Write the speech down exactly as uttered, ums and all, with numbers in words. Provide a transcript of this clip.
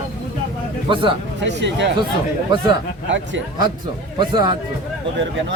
પચાસ, છસો પચાસ, સાતસો પચાસ, સાતસો.